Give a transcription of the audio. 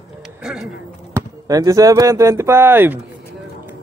27-25.